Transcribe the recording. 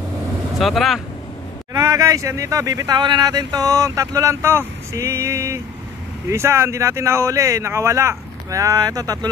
So tara. Yan na nga guys, yan dito, bibitawan na natin tong tatlo lang to. Si yung isa hindi natin nahuli, nakawala. Kaya ito tatlo.